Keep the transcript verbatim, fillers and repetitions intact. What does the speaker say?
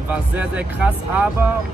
War sehr, sehr krass, aber